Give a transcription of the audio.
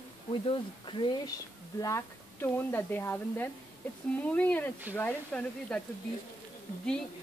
With those grayish black tone that they have in them. It's moving and it's right in front of you. That would be the